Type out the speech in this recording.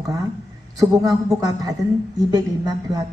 조봉환 후보가 받은 201만 표와.